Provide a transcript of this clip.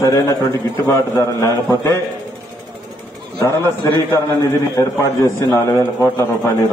సరైనటువంటి గిట్టుబాటు ధర లేకపోతే ధరల స్థిరీకరణ నిధిని ఏర్పాటు చేసి 4,000 కోట్ల రూపాయలు.